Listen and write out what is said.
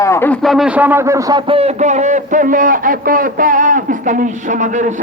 ইসলামী সমাজের সাথে গড়ে তোলো একতা। ইসলামী সমাজের।